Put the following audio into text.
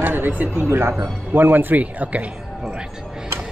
113, okay, all right.